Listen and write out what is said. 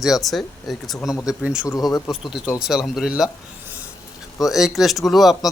আছে, এই কিছুক্ষণের মধ্যে প্রিন্ট শুরু হবে, প্রস্তুতি চলছে আলহামদুলিল্লাহ। তো এই ক্রেস্টগুলো আপনার।